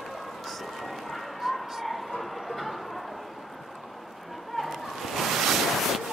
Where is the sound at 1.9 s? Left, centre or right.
Centre.